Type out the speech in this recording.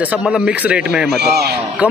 सब मतलब mix rate में है, मतलब कम।